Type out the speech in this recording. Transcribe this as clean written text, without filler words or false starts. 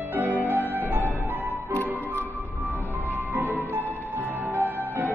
(no speech)